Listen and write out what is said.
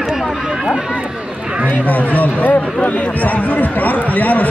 ଗଙ୍ଗାଜଲ। ସାତଜଣ star player.